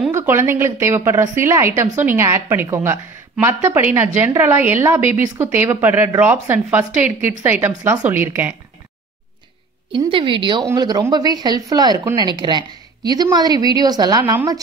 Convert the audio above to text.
உங்கள் குழந்தைங்களுக்கு தேவைப்படுற சில ஐட்டம்ஸும் நீங்கள் ஆட் பண்ணிக்கோங்க. மற்றபடி நான் ஜென்ரலாக எல்லா பேபிஸ்க்கும் தேவைப்படுற drops and first aid kits ஐட்டம்ஸ்லாம் சொல்லியிருக்கேன். இந்த வீடியோ உங்களுக்கு ரொம்பவே ஹெல்ப்ஃபுல்லாக இருக்கும்னு நினைக்கிறேன். இது மாதிரி வீடியோஸ் எல்லாம் நம்ம